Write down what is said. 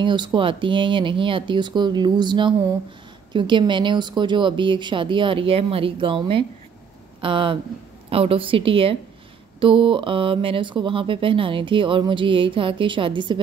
उसको आती हैं या नहीं आती, उसको लूज़ ना हो, क्योंकि मैंने उसको जो अभी एक शादी आ रही है हमारी गांव में, out of city है, तो मैंने उसको वहाँ पे पहनानी थी और मुझे यही था कि शादी से।